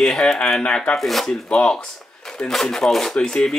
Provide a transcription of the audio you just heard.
ये है ऐना का pencil box, pencil pouch. तो इसे भी।